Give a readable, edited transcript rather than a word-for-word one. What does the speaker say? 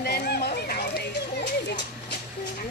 Nên mới đầu thì.